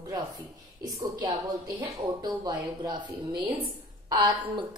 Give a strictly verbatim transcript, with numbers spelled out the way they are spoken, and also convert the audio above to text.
इसको क्या बोलते हैं? ऑटोबायोग्राफी मीन्स आत्म।